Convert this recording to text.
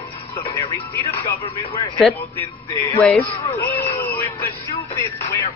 The very seat of government where Sit. Hamilton sits. Wave. Oh, if the shoe fits, where